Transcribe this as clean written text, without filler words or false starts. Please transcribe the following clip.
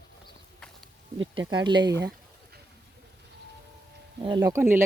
बिट्ट्या काढल्या ह्या लोकांनी.